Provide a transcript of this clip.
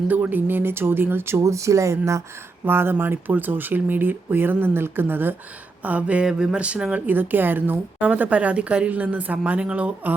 എന്തുകൊണ്ട് ഇന്ന ഇന്ന ചോദ്യങ്ങൾ ചോദിച്ചില്ല എന്ന വാദമാണ് ഇപ്പോൾ സോഷ്യൽ മീഡിയയിൽ ഉയർന്നു നിൽക്കുന്നത്. വിമർശനങ്ങൾ ഇതൊക്കെയായിരുന്നു. ഒന്നാമത്തെ പരാതിക്കാരിയിൽ നിന്ന് സമ്മാനങ്ങളോ